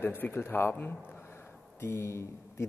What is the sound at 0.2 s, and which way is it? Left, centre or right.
A man's voice, left.